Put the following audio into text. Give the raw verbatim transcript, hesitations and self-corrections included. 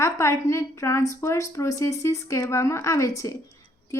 આ પાર્ટને transverse processes કહેવામાં આવે છે.